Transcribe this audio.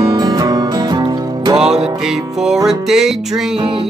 What a day for a daydream.